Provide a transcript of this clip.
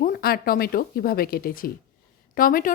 আর tomato কিভাবে কেটেছি। Tomato.